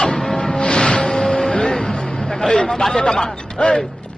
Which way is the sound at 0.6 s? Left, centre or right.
Left.